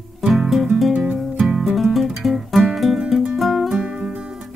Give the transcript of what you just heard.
(no speech)